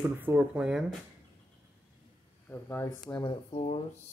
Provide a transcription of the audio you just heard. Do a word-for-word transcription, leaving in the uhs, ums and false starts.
Open floor plan. Have nice laminate floors.